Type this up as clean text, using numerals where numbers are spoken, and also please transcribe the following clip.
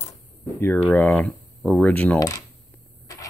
your original.